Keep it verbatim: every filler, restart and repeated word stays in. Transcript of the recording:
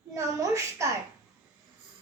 নমস্কার।